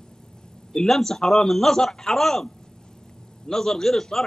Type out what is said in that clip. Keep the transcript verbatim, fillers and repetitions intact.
اللمس حرام، النظر حرام، النظر غير الشرعي.